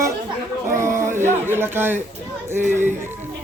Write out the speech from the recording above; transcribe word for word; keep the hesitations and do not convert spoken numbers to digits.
আহ, এই এলাকায় এই।